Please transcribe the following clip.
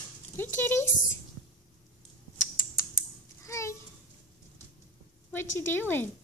Hey, kitties. Hi. What you doing?